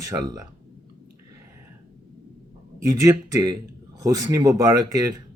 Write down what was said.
ইনশাল্লাহ। ইজিপ্টে হোসনি মোবারকের